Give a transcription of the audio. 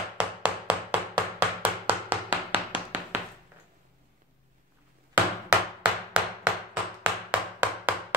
(no speech)